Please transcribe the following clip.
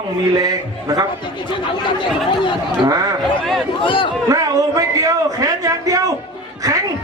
มีแรงนะครับ หน้าอกไม่เกี่ยว แขนอย่างเดียว แข็ง